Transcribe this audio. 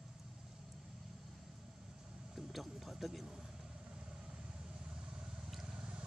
ខ្ញុំចង់ផឹកទឹកឯនោះ។